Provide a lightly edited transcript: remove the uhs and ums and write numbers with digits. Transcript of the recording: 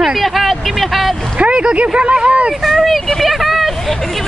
Give me a hug. Give me a hug. Hurry, go give Grandma a hug. Hurry, give me a hug.